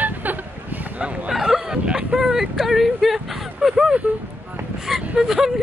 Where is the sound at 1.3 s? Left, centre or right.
Centre.